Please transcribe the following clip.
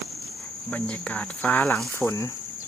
บรรยากาศฟ้าหลังฝน